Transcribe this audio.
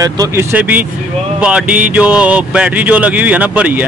तो इससे भी बॉडी जो बैटरी जो लगी हुई है ना भरी है।